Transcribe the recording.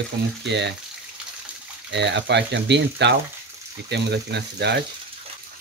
Como que é a parte ambiental que temos aqui na cidade.